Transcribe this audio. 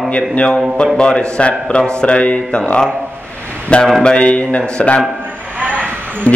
ញាតិញោមពុទ្ធបរិស័ទប្រុសស្រីទាំងអស់ ដើម្បីនឹងស្ដាប់។